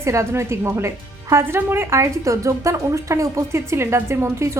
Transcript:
রাজনৈতিক মহলে। হাজরা মোড়ে আয়োজিত যোগদান অনুষ্ঠানে উপস্থিত ছিলেন রাজ্যের মন্ত্রী।